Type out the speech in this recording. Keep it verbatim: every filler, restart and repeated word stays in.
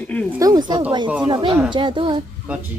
Tôi sao vậy chỉ là bên chơi tôi. Có chỉ.